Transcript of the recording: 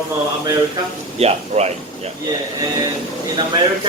America. Yeah, right. Yeah. Yeah, and in America.